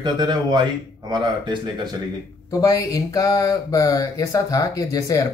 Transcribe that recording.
करते रहे, वो आई, हमारा टेस्ट लेकर चली गई। तो भाई इनका ऐसा था कि जैसे।